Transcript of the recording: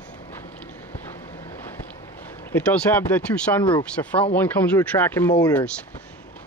It does have the two sunroofs. The front one comes with tracking motors.